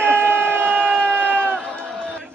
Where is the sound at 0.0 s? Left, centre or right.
Right.